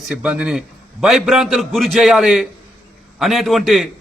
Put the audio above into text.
సిబ్బందిని భయభ్రాంతులకు గురి చేయాలి అనేటువంటి.